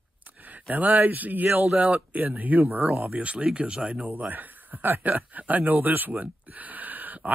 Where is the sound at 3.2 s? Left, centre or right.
Right.